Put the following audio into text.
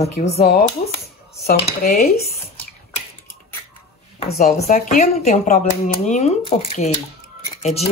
Aqui os ovos, são 3. Os ovos aqui eu não tenho probleminha nenhum, porque é de